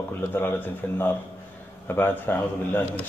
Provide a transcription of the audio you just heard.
وكل ضلالة في النار. وبعد، فأعوذ بالله من